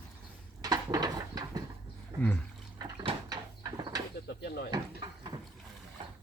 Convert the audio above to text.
อืม แต่ตะเพียนหน่อย